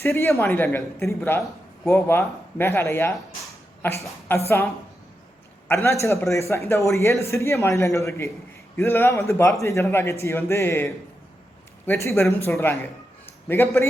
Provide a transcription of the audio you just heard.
சிறிய மாநிலங்கள் திரிபுரா, கோவா, மேகாலயா, அஸ்ஸாம், அருணாச்சல பிரதேசம், இந்த ஒரு 7 சிறிய மாநிலங்கள் இருக்குது. இதில் தான் வந்து பாரதிய ஜனதா கட்சி வந்து வெற்றி பெறும்னு சொல்கிறாங்க. மிகப்பெரிய.